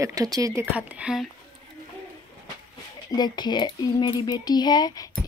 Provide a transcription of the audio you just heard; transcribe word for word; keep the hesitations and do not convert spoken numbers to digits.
एक ठो चीज़ दिखाते हैं। देखिए, ये मेरी बेटी है।